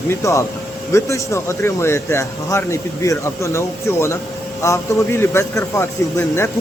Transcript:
МіТоАвто. Ви точно отримуєте гарний підбір авто на аукціонах, а автомобілі без карфаксів ми не